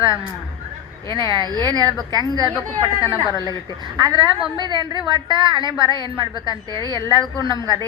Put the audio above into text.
ಏನು ಹೇಳ್ಬೇಕು, ಹೆಂಗೆ ಹೇಳ್ಬೇಕು, ಪಟ್ಕನ ಬರಲ್ಲಾಗೈತಿ. ಆದ್ರೆ ಮಮ್ಮಿದೇನ್ರಿ ಒಟ್ಟು ಹಣೆ ಬರ ಏನು ಮಾಡ್ಬೇಕಂತೇಳಿ ಎಲ್ಲದಕ್ಕೂ ನಮ್ಗೆ ಅದೇ.